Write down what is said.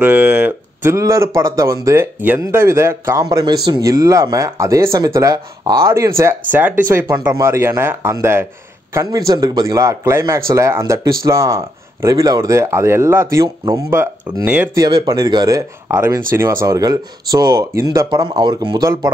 ஒரு த்ரில்லர் படத்தை வந்து எந்தவித காம்ப்ரமைஸும் இல்லாமல் அதே சமயத்தில் ஆடியன்ஸை சாட்டிஸ்ஃபை பண்ணுற மாதிரியான அந்த கன்வின்சன் இருக்குது பார்த்தீங்களா, கிளைமேக்ஸில் அந்த ட்விஸ்ட்லாம் ரிவீல் ஆகுறது, அது எல்லாத்தையும் ரொம்ப நேர்த்தியாகவே பண்ணியிருக்காரு அரவிந்த் சீனிவாசன் அவர்கள். ஸோ இந்த படம் அவருக்கு முதல் படம்.